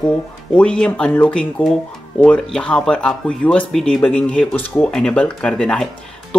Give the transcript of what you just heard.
को, OEM unlocking को और यहाँ पर आपको USB debugging है उसको एनेबल कर देना है। तो।